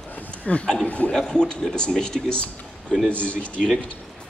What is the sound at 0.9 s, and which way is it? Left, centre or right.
Speech, left.